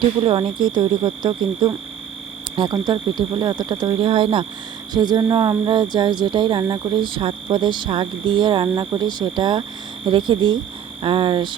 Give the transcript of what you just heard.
পিঠে পুলি অনেকেই তৈরি করতো, কিন্তু এখন তো আর পিঠে পুলি অতটা তৈরি হয় না। সেই জন্য আমরা যেটাই রান্না করি 7 পদের শাক দিয়ে রান্না করি, সেটা রেখে দিই। আর।